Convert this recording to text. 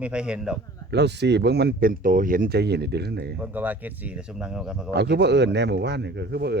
มีไผเห็นดอก เราซี้เบิ่งมันเป็นโตเห็นใจเห็นได้จังได๋ เพิ่นก็ว่า74 แต่ซุมนั่งอยู่กันเพิ่นก็ว่า เอา คือบ่เอิ้นแหน่มื้อวานนี่ ก็คือบ่เอิ้น